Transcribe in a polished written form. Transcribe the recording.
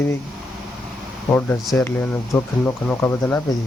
Order છે એટલે એને જોખી નોખા નોખા બધાને આપી દીધી.